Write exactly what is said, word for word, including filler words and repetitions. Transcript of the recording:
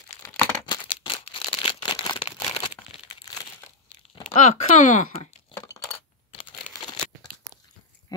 Oh, come on.